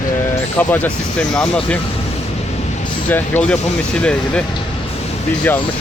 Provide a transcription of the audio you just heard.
Kabaca sistemini anlatayım. Size yol yapımı işiyle ilgili bilgi almış.